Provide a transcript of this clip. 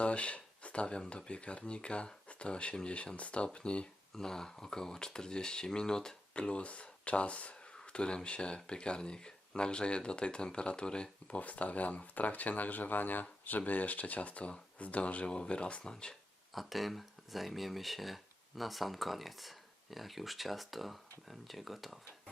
Coś wstawiam do piekarnika 180 stopni na około 40 minut plus czas, w którym się piekarnik nagrzeje do tej temperatury, bo wstawiam w trakcie nagrzewania, żeby jeszcze ciasto zdążyło wyrosnąć. A tym zajmiemy się na sam koniec, jak już ciasto będzie gotowe.